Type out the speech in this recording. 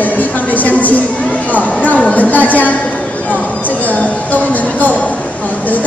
地方的乡亲哦，让我们大家哦，这个都能够哦得到。